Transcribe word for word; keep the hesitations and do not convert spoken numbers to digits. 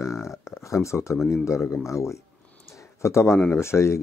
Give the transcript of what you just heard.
خمسة وتمانين درجة مئوية. فطبعا أنا بشيك.